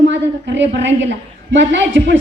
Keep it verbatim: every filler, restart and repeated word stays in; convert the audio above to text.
ಮಾದಂಗ ಕರೆ ಬರಂಗಿಲ್ಲ. ಮೊದ್ಲ ಜಿಪುಣ್.